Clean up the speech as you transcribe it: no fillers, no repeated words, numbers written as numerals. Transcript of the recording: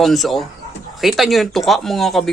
Bronze, oh. Kita nyo yung tuka, mga.